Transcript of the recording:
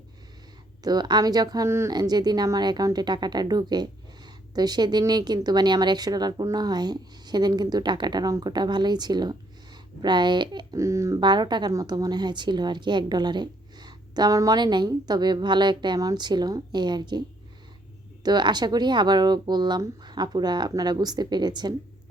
তো আমি যখন যেদিন আমার অ্যাকাউন্টে টাকাটা ঢুকে, তো সেদিনই কিন্তু মানে আমার $100 পূর্ণ হয়, সেদিন কিন্তু টাকাটার অঙ্কটা ভালোই ছিল, প্রায় 12 টাকার মতো মনে হয় ছিল আর কি $1। তো আমার মনে নেই, তবে ভালো একটা অ্যামাউন্ট ছিল এই আর কি। তো আশা করি আবারও বললাম আপুরা আপনারা বুঝতে পেরেছেন।